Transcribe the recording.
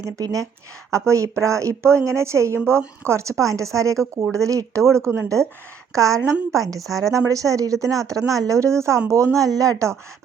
പിന്നെ അപ്പോൾ ഇപ്പോൾ ഇങ്ങനെ ചെയ്യുമ്പോൾ കുറച്ച് പഞ്ചസാരയൊക്കെ കൂടുതൽ ഇട്ട് കൊടുക്കുന്നുണ്ട്. കാരണം പഞ്ചസാര നമ്മുടെ ശരീരത്തിന് അത്ര നല്ലൊരു സംഭവമൊന്നും അല്ല കേട്ടോ.